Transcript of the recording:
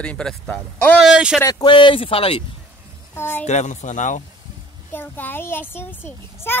Emprestada. Oi, Xerequez, fala aí. Oi. Inscreve no canal. Eu quero.